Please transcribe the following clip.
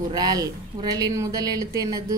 உரல். உரலின் முதல் எழுத்து என்னது?